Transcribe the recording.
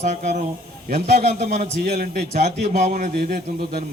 సహకారం ఎంతో కొంత మనం చేయాలంటే జాతీయ భావన అనేది ఏదైతే ఉందో దాన్ని.